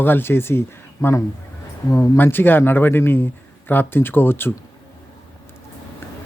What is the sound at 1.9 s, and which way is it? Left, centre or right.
Speech, left.